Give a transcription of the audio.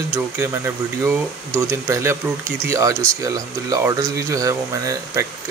जो कि मैंने वीडियो 2 दिन पहले अपलोड की थी। आज उसके अल्हम्दुलिल्लाह ऑर्डर्स भी जो है वो मैंने पैक।